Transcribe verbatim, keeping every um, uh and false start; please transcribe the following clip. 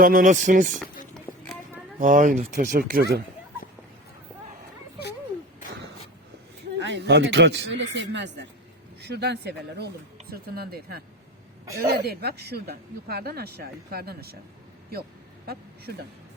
Abla nasılsınız? Aynı, teşekkür ederim. Hadi Hayır, öyle kaç. değil, öyle sevmezler. Şuradan severler oğlum. Sırtından değil. Ha. Öyle değil. Bak şuradan. Yukarıdan aşağı. Yukarıdan aşağı. Yok. Bak şuradan.